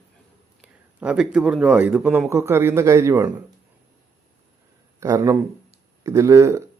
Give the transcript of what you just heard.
ആ വ്യക്തി പറഞ്ഞു, ഇതിപ്പോൾ നമുക്കൊക്കെ അറിയുന്ന കാര്യമാണ്. കാരണം ഇതിൽ